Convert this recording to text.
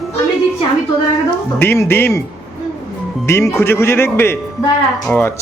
আমি দিচ্ছি, আমি তোদের আগে দেবো তো। ডিম ডিম ডিম খুঁজে খুঁজে দেখবে। দাঁড়া। ও আচ্ছা।